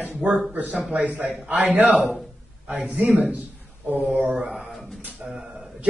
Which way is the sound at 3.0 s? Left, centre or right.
Centre.